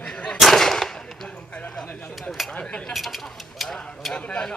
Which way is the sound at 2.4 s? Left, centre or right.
Centre.